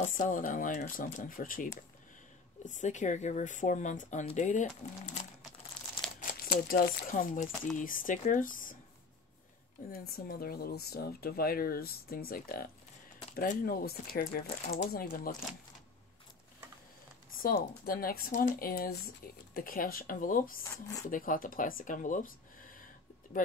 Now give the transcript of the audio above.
I'll sell it online or something for cheap. It's the Caregiver 4-month undated. So it does come with the stickers. And then some other little stuff, dividers, things like that. But I didn't know it was the Caregiver. I wasn't even looking. So the next one is the cash envelopes. They call it the plastic envelopes.